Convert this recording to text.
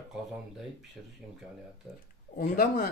Qozonday pishirish imkoniyati. Undami?